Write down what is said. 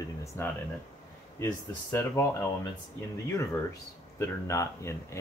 Everything that's not in it is the set of all elements in the universe that are not in A.